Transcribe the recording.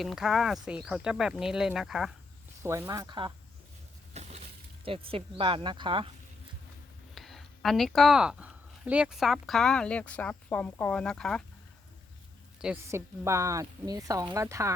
ค่ะสีเขาจะแบบนี้เลยนะคะ สวยมากค่ะ 70 บาทนะคะ อันนี้ก็เรียกทรัพย์ค่ะ เรียกทรัพย์ฟอร์มกอนะคะ 70 บาท มีสองกระถาง